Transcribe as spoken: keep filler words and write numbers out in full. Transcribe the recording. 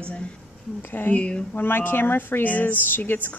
Okay. When my camera freezes, she gets